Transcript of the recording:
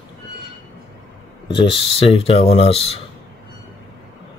Just save that one as.